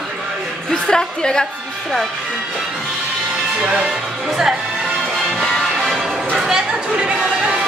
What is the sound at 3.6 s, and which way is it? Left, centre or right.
Speech, right.